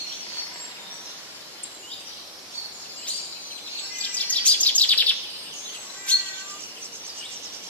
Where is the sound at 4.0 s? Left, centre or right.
Centre.